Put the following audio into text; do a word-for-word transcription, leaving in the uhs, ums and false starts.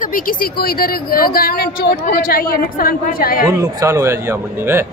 कभी किसी को इधर गाय ने चोट पहुंचाई है, नुकसान पहुंचाया है? फुल नुकसान होया जी यहाँ मंडी में।